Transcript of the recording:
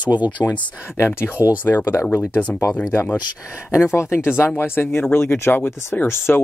Swivel joints, the empty holes there, but that really doesn't bother me that much. And overall, I think design-wise, they did a really good job with this figure. So